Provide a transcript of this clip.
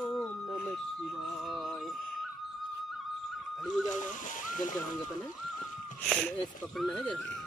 ओम नमः शिवाय। खड़ी हो जाओ यहाँ, जल चढ़ाएंगे अपन। चलो ऐसे पकड़ना है जरा।